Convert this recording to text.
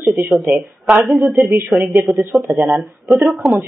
স্মৃতিসৌধে কার্গিল যুদ্ধের বীর সৈনিকদের প্রতি শ্রদ্ধা জানান প্রতিরক্ষামন্ত্রী।